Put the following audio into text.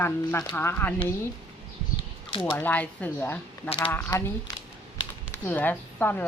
กันนะคะ อันนี้ ถั่วลายเสือนะคะ อันนี้ เสือซ่อน